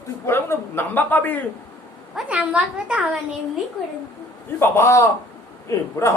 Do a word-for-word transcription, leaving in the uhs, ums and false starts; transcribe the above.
তুই পড়ে মনে নাম্বার পাবি। ও নাম্বার পেতে হবে না, এমনি করে দেবো। ই বাবা, এ পড়া।